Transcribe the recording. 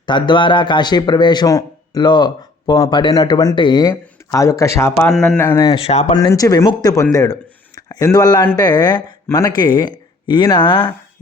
తద్వారా కాశీ ప్రవేశంలో పడినటువంటి ఆ యొక్క శాపం నుంచి విముక్తి పొందాడు. ఎందువల్ల అంటే మనకి ఈయన.